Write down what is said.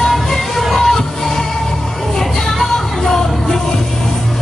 Get down on your knees.